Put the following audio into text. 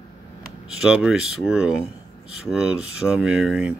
Strawberry swirl. Swirled strawberry.